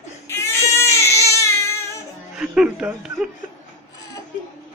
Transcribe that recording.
उठा।